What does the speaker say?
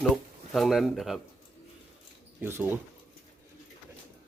นกทั้งนั้นนะครับ อยู่สูง